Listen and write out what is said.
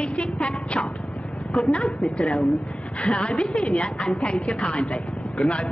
Sick pack chop. Good night, Mr. Holmes. I'll be seeing you, and thank you kindly. Good night.